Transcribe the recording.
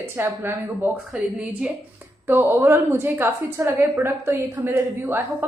अच्छा है, आप फ्लेमिंगो बॉक्स खरीद लीजिए। तो ओवरऑल मुझे काफ़ी अच्छा लगा ये प्रोडक्ट। तो ये था मेरा review. I hope.